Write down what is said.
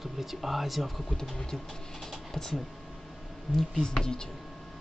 Блять, Азимов какой-то выводил. Пацаны, не пиздите.